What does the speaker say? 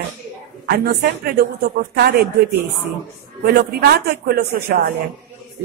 Hanno sempre dovuto portare due pesi, quello privato e quello sociale.